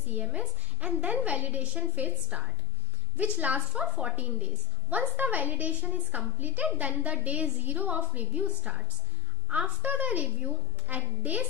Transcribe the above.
CMS, and then validation phase start, which lasts for 14 days. Once the validation is completed, then the day 0 of review starts. After the review, at day